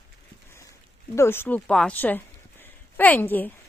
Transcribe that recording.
Дощ лупаше. Фенді.